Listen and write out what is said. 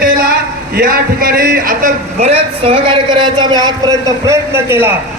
या ठिकाणी आता बरेच सहकार्य करायचा मी आजपर्यंत प्रयत्न केला.